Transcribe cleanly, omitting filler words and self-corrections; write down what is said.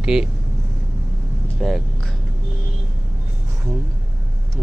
Okay, back home.